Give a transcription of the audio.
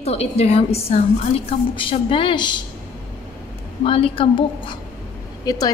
Ito, 8 dirham isa. Maalikabok siya, besh. Maalikabok. Ito.